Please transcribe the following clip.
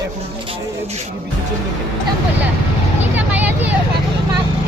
এখন এই মুহূর্তে কি বিদ্যুৎ? Bolla. Kita maya je.